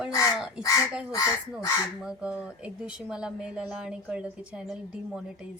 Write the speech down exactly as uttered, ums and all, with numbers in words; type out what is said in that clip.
पण अ, इच्छा काही होतच नव्हती. मग अ, एक दिवशी मला मेल आला आणि कळलं की चॅनल डिमॉनिटाईज.